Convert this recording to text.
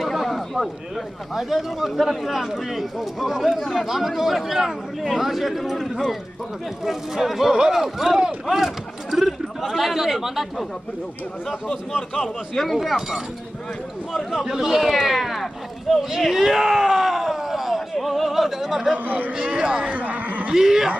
Hai, dă drumul la triunghi. La amândouă triunghi. Așa că nu. M-am dat eu. El în dreapta.